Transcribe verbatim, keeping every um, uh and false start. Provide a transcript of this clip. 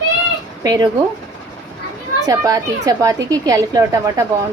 పెరుగు, చపాతీ. చపాతీకి క్యాలీఫ్లవర్ టమాటా బాగుంటుంది.